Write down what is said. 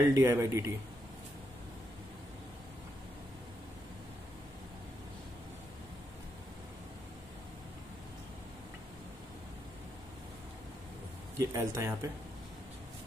L di by dt। ये L था यहाँ पे।